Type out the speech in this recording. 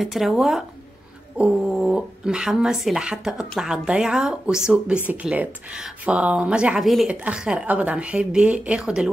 متروق ومحمسة لحتى اطلع على الضيعة وسوق بسكليت، فما جا عبالي اتأخر ابدا، حابة اخذ.